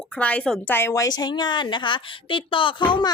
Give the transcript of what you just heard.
ใครสนใจไว้ใช้งานนะคะ ติดต่อเข้ามา